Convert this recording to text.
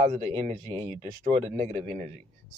Positive energy and you destroy the negative energy.